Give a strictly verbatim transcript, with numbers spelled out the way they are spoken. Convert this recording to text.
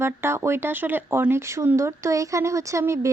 ওইটা আসলে অনেক সুন্দর। তো এখানে হচ্ছে আমি।